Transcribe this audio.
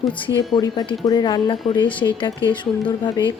গুছিয়ে পরিপাটি করে রান্না করে সেইটাকে সুন্দরভাবে।